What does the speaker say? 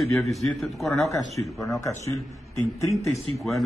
Recebi a visita do Coronel Castilho. O Coronel Castilho tem 35 anos.